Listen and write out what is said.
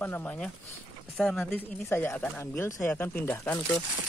Namanya besar. Nanti ini saya akan ambil, saya akan pindahkan ke